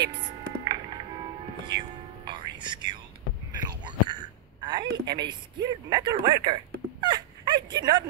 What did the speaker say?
You are a skilled metalworker. I am a skilled metal worker. I did not